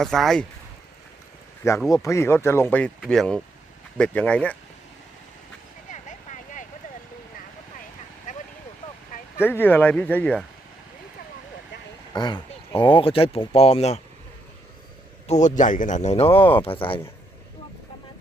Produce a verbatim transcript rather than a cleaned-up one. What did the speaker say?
ทราย อยากรู้ว่าพี่เขาจะลงไปเบี่ยงเบ็ดยังไงเนี่ย ถ้าอยากได้ปลาใหญ่ก็เดินลุยน้ำเข้าไปค่ะ แต่วันนี้หนูตกใช้ ใช้เหยื่ออะไรพี่ใช้เหยื่อ นี่จะลองหัวใจค่ะ อ้าวอ๋อเขาใช้ผงปลอมนะ ตัวใหญ่ขนาดไหนเนาะปลาทรายเนี่ย ตัวประมาณ